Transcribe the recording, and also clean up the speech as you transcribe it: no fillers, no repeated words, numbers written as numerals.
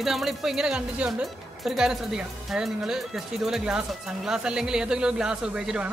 ഇത് നമ്മളിപ്പോൾ ഇങ്ങനെ കണ്ടിച്ചുകൊണ്ട് ഒരു കാര്യം ശ്രദ്ധിക്കണം. അതായത് നിങ്ങൾ ജസ്റ്റ് ഇതുപോലെ ഗ്ലാസ്സോ സൺഗ്ലാസ് അല്ലെങ്കിൽ ഏതെങ്കിലും ഒരു ഗ്ലാസ് ഉപയോഗിച്ചിട്ട് വേണം.